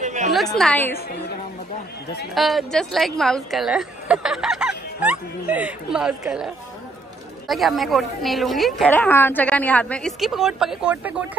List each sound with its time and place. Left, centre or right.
0.0 s a sound: right
0.5 s speech: centre
2.3 s speech: centre